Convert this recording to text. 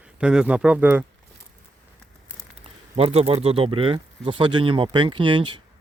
Ten jest naprawdę bardzo, bardzo dobry. W zasadzie nie ma pęknięć.